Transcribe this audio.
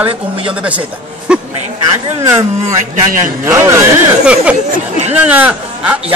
Vale 1 millón de pesetas. Me cago en la. Ah, y